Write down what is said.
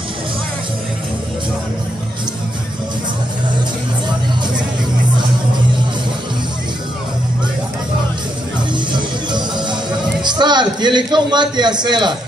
Start, je li to Matija Selak?